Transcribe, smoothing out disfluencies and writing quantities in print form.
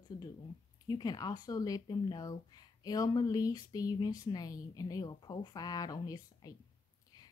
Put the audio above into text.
To do. You can also let them know Elma Lee Stevens' name and they are profiled on this site.